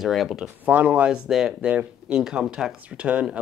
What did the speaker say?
Are able to finalize their income tax return.